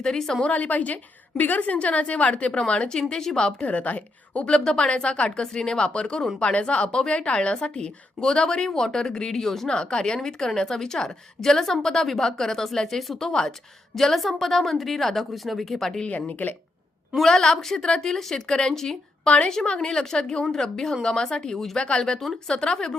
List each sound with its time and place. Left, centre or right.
0.0 s a woman's voice: centre
0.4 s a woman's voice: left
3.0 s a woman's voice: centre
3.7 s a woman's voice: left
4.6 s a woman's voice: left; by 9.6 s centre
9.6 s a woman's voice: left
16.0 s a woman's voice: left
17.2 s a woman's voice: centre